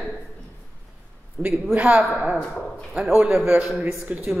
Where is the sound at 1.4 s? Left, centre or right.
Centre.